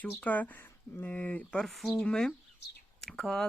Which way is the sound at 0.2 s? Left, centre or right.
Left.